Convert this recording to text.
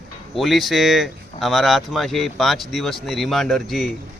પોલીસે અમારા હાથમાં છે એ 5 દિવસની રિમાન્ડ અરજી.